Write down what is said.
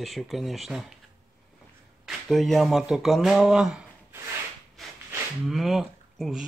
Еще, конечно, то яма, то канава, но уже.